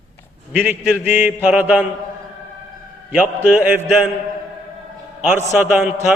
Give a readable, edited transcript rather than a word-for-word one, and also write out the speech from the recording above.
Biriktirdiği paradan, yaptığı evden, arsadan,